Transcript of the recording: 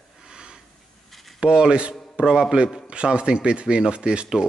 Ball is probably something between of these two.